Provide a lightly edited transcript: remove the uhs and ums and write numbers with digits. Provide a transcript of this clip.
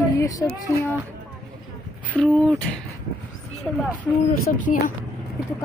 ये सब्जियाँ, फ्रूट और सब्जियाँ।